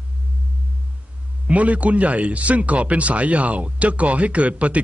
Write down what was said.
โมเลกุลใหญ่ซึ่งก่อเป็นสายยาวจะก่อให้เกิดปฏิ